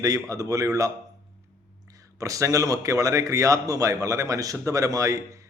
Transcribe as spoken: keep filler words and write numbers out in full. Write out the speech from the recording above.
അതുപോലെയുള്ള പ്രശ്നങ്ങളുമൊക്കെ വളരെ ക്രിയാത്മകമായി, വളരെ മനുഷ്യത്വപരമായി.